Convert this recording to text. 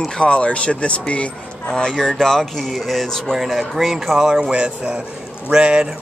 Collar. Should this be your dog, he is wearing a green collar with red,